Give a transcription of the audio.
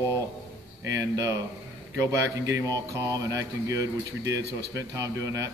Wall and go back and get him all calm and acting good, which we did. So I spent time doing that.